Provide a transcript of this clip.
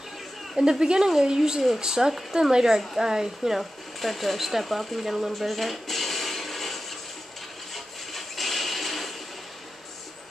In the beginning, I usually like suck, but then later I start to step up and get a little bit of it.